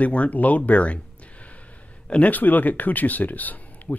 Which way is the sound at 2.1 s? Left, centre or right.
Left.